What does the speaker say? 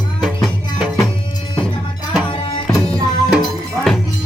चमत्कार केला.